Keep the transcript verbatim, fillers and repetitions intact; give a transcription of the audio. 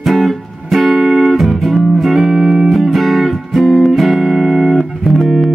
(no speech)